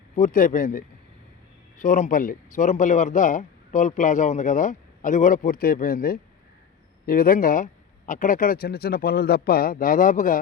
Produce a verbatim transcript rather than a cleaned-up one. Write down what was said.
పూర్తి అయిపోయింది. సూరంపల్లి సూరంపల్లి వద్ద టోల్ ప్లాజా ఉంది కదా, అది కూడా పూర్తి అయిపోయింది. ఈ విధంగా అక్కడక్కడ చిన్న చిన్న పనులు తప్ప దాదాపుగా.